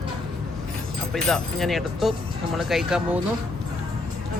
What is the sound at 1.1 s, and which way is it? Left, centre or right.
Speech, centre.